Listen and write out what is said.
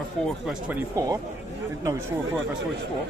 4 verse 24. No, it's 4 verse 44.